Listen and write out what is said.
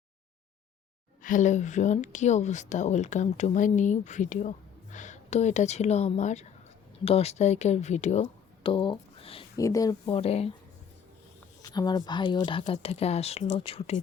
Hello everyone, কী অবস্থা? Welcome to my new video. তো এটা ছিল আমার 10 তারিখের ভিডিও। তো ঈদের পরে আমার ভাইও ঢাকা থেকে আসলো ছুটি।